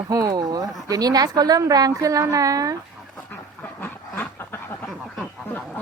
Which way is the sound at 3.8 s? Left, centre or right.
Left.